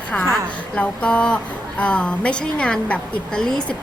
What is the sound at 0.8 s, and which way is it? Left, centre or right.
A woman's voice, centre.